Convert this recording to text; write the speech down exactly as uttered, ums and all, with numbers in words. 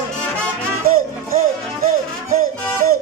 Eh, eh, eh, eh, eh.